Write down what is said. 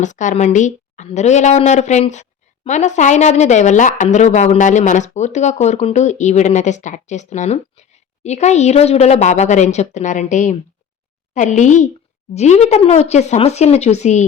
నమస్కారం అండి. అందరూ ఎలా ఉన్నారు ఫ్రెండ్స్? మన సాయినాథుని దయ వల్ల అందరూ బాగుండాలని మనస్ఫూర్తిగా కోరుకుంటూ ఈ వీడియోని అయితే స్టార్ట్ చేస్తున్నాను. ఇక ఈ రోజు వీడియోలో బాబాగారు ఏం చెప్తున్నారంటే, తల్లి, జీవితంలో వచ్చే సమస్యలను చూసి